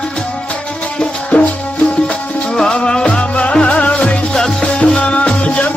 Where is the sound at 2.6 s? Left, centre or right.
Left.